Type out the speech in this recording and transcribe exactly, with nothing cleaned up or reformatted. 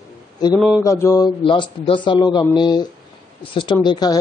इग्नू का जो लास्ट दस सालों का हमने सिस्टम देखा है।